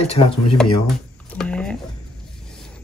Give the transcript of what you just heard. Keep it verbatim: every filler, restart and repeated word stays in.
일 차 점심이요. 네.